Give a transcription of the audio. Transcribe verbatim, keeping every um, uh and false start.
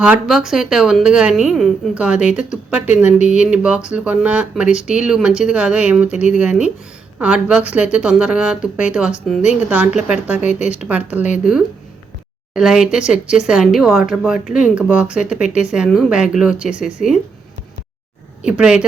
Hot box అయితే ఉంది కానీ ఇంకా అదైతే తుప్పట్టిందండి. ఎన్ని బాక్సులు కొన్నా మరి స్టీల్ మంచిది కాదో ఏమో తెలియదు కానీ హాట్ బాక్స్లో అయితే తొందరగా తుప్పు అయితే వస్తుంది. ఇంకా దాంట్లో పెడతాకైతే ఇష్టపడతలేదు. ఇలా అయితే సెట్ చేసానండి వాటర్ బాటిల్, ఇంకా బాక్స్ అయితే పెట్టేశాను బ్యాగ్లో వచ్చేసేసి. ఇప్పుడైతే.